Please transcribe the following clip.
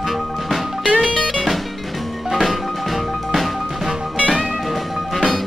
(no speech)